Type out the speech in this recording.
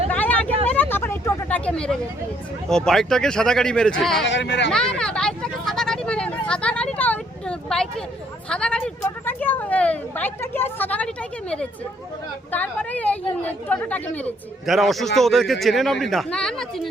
গায়ে আগে মেরে তারপরে এই টোটোটাকে মেরে দিয়েছে। ও, বাইকটাকে সাদা গাড়ি মেরেছে? হ্যাঁ। না না, বাইকটাকে সাদা গাড়ি মেরে না, সাদা গাড়িটা ওই বাইকে, সাদা গাড়ি টোটোটাকে, বাইকটাকে সাদা গাড়িটাকে মেরেছে, তারপরে এই টোটোটাকে মেরেছে। যারা অসুস্থ ওদেরকে চেনেন আপনি? না। না না, চিনি।